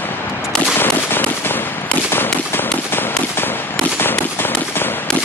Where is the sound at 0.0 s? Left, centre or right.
Left.